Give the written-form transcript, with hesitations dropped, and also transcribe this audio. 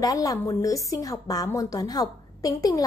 Đã là một nữ sinh học bá môn toán học, tính tình.